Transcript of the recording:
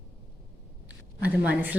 അത് മനസ്സിലാ.